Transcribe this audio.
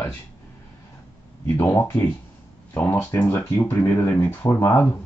E dou um OK. Então nós temos aqui o primeiro elemento formado.